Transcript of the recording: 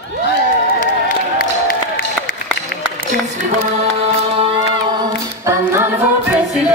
Yes, we want banana for president.